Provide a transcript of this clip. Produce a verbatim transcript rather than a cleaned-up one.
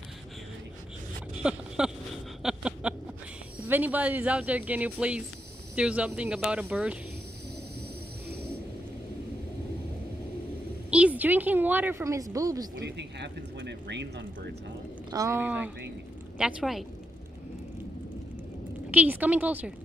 Scary. If anybody's out there, can you please do something about a bird? He's drinking water from his boobs. What do you think happens when it rains on birds, huh? Same exact Oh, thing. that's right. Okay, he's coming closer.